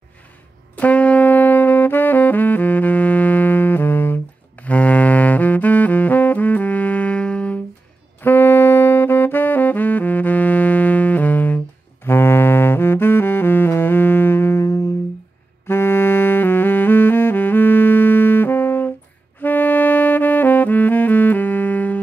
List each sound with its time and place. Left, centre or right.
0.7 s saxophone: left
4.6 s saxophone: left
8.2 s saxophone: left
12.0 s saxophone: left
15.6 s saxophone: left